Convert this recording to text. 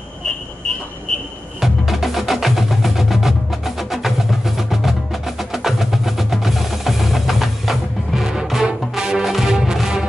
(no speech)